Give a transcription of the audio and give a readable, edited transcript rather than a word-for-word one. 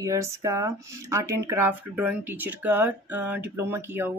Years का art and craft drawing teacher का diploma किया हुआ।